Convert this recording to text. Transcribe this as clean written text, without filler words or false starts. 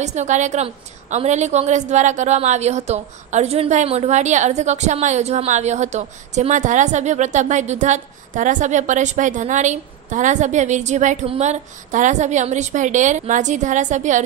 22નો કાર્યક્રમ અમરેલી કોંગ્રેસ દ્વારા કરવામાં આવ્યો હતો. અર્જુનભાઈ મોઢવાડિયા અર્ધકક્ષામાં યોજવામાં આવ્યો હતો, જેમાં ધારાસભ્ય પ્રતાપભાઈ દુધાત, ધારાસભ્ય પરેશભાઈ ધાનાણી, ધારાસભ્ય વીરજીભાઈ ઠુમ્મર, ધારાસભ્ય અમરીશભાઈ ડેર, માજી ધારાસભ્ય.